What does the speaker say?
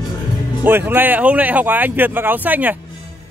Ôi, hôm nay học anh Việt mặc áo xanh này.